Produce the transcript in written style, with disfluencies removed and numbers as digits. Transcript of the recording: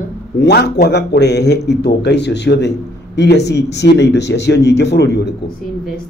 Wa kwaga kũrehe itonga icio ciothe iria ciĩna indo ciacio nyingĩ bũrũri ũrĩkũ? Invest.